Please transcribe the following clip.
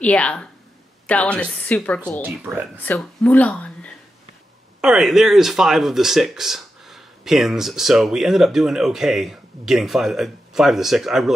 Yeah, that one is super cool. Deep red. So, Mulan. All right, there is 5 of the 6 pins. So we ended up doing okay getting five of the 6.